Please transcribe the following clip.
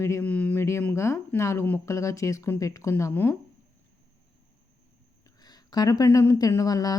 మీడియంగా 4 ముక్కలుగా చేసుకుని పెట్టుకుందాము. కర్రపెండలం తినడం వల్ల